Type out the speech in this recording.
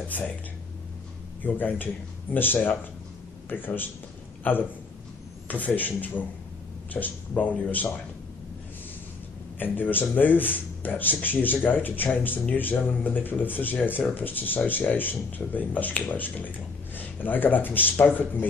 Fact, you're going to miss out because other professions will just roll you aside. And there was a move about 6 years ago to change the New Zealand Manipulative Physiotherapists Association to the Musculoskeletal. And I got up and spoke at the meeting.